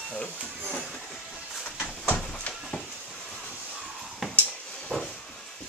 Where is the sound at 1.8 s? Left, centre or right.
Left.